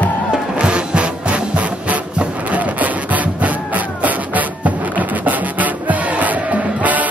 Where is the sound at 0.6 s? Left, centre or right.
Right.